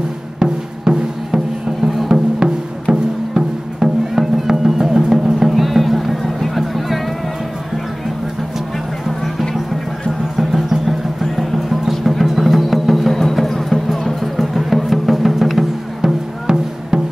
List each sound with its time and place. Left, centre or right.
0.4 s music: centre
10.3 s music: centre